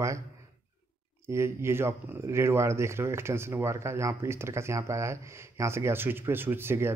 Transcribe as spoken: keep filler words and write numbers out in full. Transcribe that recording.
है। ये ये जो आप रेड वायर देख रहे हो एक्सटेंशन वायर का, यहाँ पे इस तरीके से यहाँ पे आया है, यहाँ से गया स्विच पे, स्विच से गया।